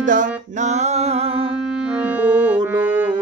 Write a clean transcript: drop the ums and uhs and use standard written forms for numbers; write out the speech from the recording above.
दा ना बोलो।